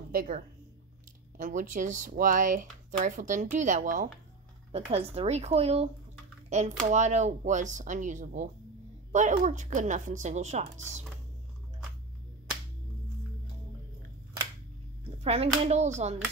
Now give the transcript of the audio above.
Bigger, and which is why the rifle didn't do that well, because the recoil in full auto was unusable, but it worked good enough in single shots. The priming handle is on this